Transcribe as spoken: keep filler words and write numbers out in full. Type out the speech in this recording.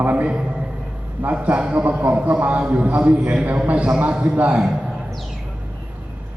ารมิ นัดจันก็ประกอบเข้ามาอยู่เท่าที่เห็นแต่ว่าไม่สามารถขึ้นได้